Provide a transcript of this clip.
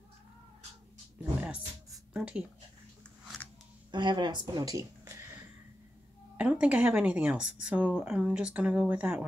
No S. No T. I have an S, but no T. I don't think I have anything else, so I'm just going to go with that one.